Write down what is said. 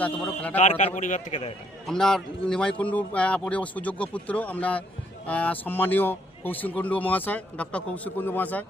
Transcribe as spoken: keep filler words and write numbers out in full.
এত বড় খেলাটা করাতে কার কার পরিবার থেকে দেয় এটা? আমরা নিমাই কুণ্ডুর আহ, পরে সুযোগ্য পুত্র, আমরা আহ, সম্মানীয় কৌশিক কুণ্ডু মহাশয়, ডক্টর কৌশিক কুণ্ডু মহাশয়।